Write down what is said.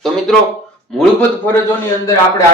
તો મિત્રો, મૂળભૂત ફરજોની અંદર આપણે.